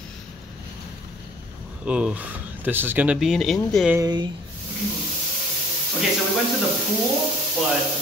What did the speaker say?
Oof, this is gonna be an in day. Okay, so we went to the pool, but